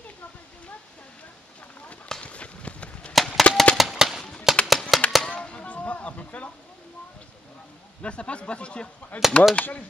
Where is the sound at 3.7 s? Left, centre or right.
Centre.